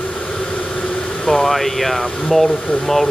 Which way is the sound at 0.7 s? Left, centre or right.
Left.